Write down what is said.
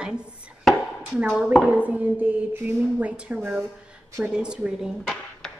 Nice. And I will be using the Dreaming Way Tarot for this reading.